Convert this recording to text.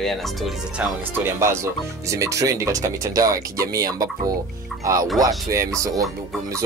Na stori za town, stori ambazo zimetrend katika mitandao ya kijamii ambapo watu.